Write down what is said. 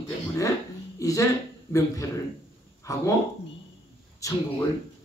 때문에 이제 명패를 하고 천국을.